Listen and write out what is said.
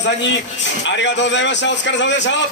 さんにありがとうございました。お疲れ様でした。